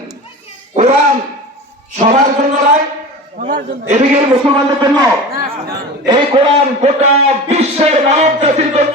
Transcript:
কোরআন সবার জন্য নয়, এদিকে মুসলমানদের জন্য। এই কোরআন গোটা বিশ্বের মানব জাতির জন্য।